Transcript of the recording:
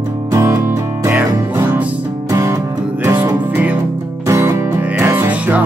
And what's this one feel as you